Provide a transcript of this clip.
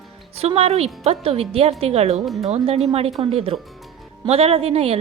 ಸುಮಾರು 20 ವಿದ್ಯಾರ್ಥಿಗಳು ನೋಂದಣಿ ಮಾಡಿಕೊಂಡಿದ್ದರು. ಮೊದಲ ದಿನ.